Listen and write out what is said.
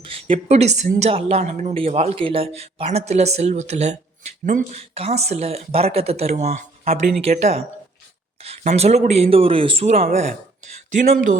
எப்படி செஞ்சால் அல்லாஹ் நம்மளுடைய வாழ்க்கையில் பணத்தில், செல்வத்தில், இன்னும் காசில் பரக்கத்தை தருவான் அப்படின்னு கேட்டால், நம்ம சொல்லக்கூடிய இந்த ஒரு சூறாவை தினம்தோறும்.